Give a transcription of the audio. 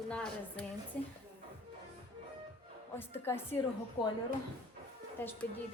На резинці. Ось така сірого кольору. Теж підійде.